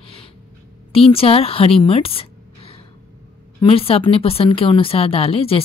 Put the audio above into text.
3-4 हरी मिर्च, मिर्च अपने पसंद के अनुसार डालें। जैसे।